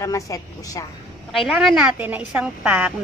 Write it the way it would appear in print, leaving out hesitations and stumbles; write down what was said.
Maset po siya. So, kailangan natin na isang pack.